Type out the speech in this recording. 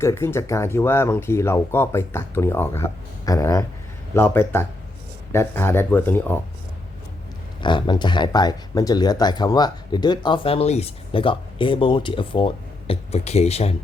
เกิดขึ้นจากการที่ว่าบางทีเราก็ไปตัดตัวนี้ออกอะครับอ่านะ เราไปตัด that are that word ตัวนี้ออก มันจะหายไป มันจะเหลือแต่คำว่า the third of families แล้วก็ able to afford a vacation.